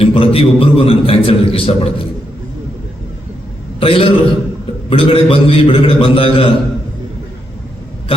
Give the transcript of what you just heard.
ನಿಮ್ಮ ಪ್ರತಿಯೊಬ್ಬರಿಗೂ ನಾನು thanks ಹೇಳಲಿಕ್ಕೆ ಇಷ್ಟಪಡ್ತೀನಿ. ಟ್ರೈಲರ್ ಬಿಡುಗಡೆ ಬಂದ್ವಿ. ಬಿಡುಗಡೆ ಬಂದಾಗ.